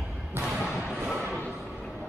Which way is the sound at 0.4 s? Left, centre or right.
Centre.